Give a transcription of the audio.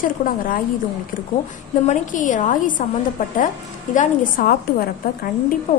கூட அங்கே ராகி இது உங்களுக்கு இருக்கும். இந்த மணிக்கு ராகி சம்மந்தப்பட்ட இதாக நீங்கள் சாப்பிட்டு வரப்போ கண்டிப்பாக.